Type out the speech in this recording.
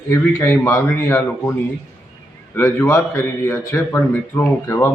એવી કંઈ માંગણી આ લોકોની રજૂઆત કરી રહ્યા છે. પણ મિત્રો, હું કહેવા